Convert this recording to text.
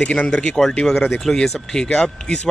लेकिन अंदर की क्वालिटी वगैरह देख लो, ये सब ठीक है। अब इस